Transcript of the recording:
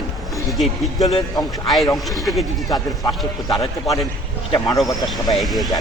যদি বিদ্যালয়ের অংশ আয়ের অংশ থেকে যদি তাদের পাশে একটু দাঁড়াতে পারেন, সেটা মানবতার সবাই এগিয়ে যাবে।